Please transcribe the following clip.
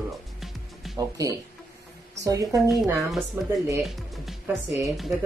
Okay. So, yung kanina, mas madali kasi